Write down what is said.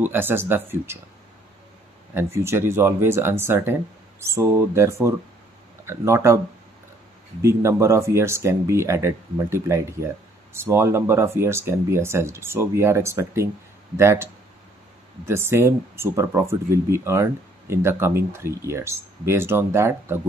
To assess the future, and future is always uncertain, so therefore not a big number of years can be added, multiplied here. Small number of years can be assessed. So we are expecting that the same superprofit will be earned in the coming 3 years. Based on that, the